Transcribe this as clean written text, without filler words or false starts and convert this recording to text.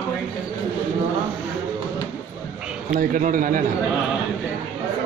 ಅಣ್ಣ, ಈ ಕಡೆ ನೋಡಿ ನಾನೇ ಅಣ್ಣ.